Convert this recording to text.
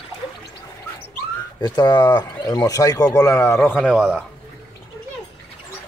Está el mosaico con la roja nevada.